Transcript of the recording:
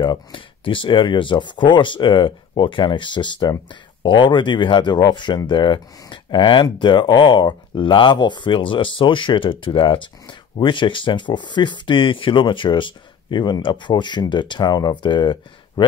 This area is, of course, a volcanic system. Already we had eruption there, and there are lava fields associated to that, which extend for 50 kilometers, even approaching the town of the